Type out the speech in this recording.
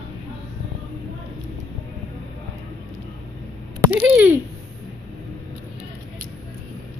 Hee.